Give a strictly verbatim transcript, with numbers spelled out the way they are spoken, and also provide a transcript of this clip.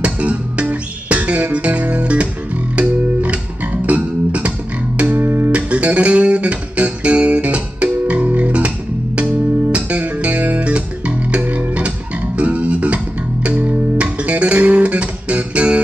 (no speech)